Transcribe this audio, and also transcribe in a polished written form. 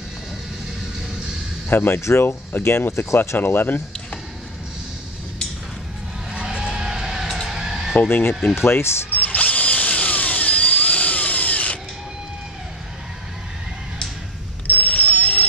Have my drill again with the clutch on 11, holding it in place.